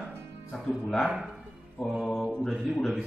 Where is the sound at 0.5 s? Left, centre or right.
Centre.